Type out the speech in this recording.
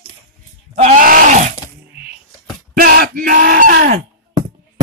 Ah! Batman!